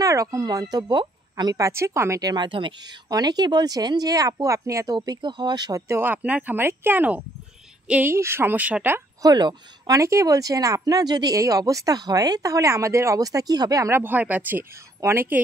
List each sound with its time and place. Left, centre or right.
0.0 s speech: right
1.3 s a woman's voice: right
1.7 s speech: right
2.2 s speech: right
3.1 s speech: right
4.9 s speech: right
5.7 s speech: right
5.9 s speech: right
8.1 s speech: right
9.2 s speech: right
9.9 s speech: right
13.8 s speech: right